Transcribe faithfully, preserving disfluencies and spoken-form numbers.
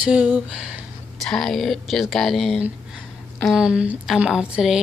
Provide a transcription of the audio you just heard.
Tube, tired, just got in. Um, I'm off today.